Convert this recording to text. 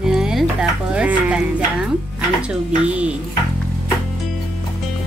Tapos, kanjang anchovy.